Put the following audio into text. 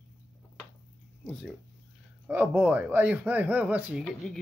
Let's see. Oh boy, let's see. You